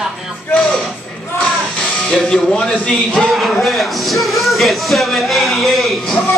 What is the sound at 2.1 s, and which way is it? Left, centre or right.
Speech, centre.